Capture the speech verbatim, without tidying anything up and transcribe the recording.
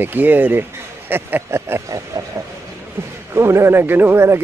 Me quiere. ¿Cómo no van a, que no me van a